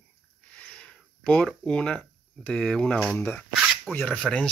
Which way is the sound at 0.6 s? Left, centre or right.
Left.